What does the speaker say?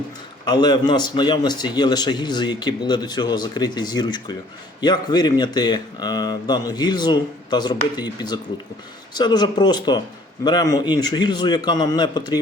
Але в нас в наявності є лише гільзи, які були до цього закриті зірочкою. Як вирівняти дану гільзу та зробити її під закрутку? Все дуже просто. Беремо іншу гільзу, яка нам не потрібна.